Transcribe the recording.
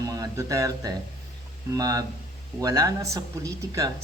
Mga Duterte wala na sa politika.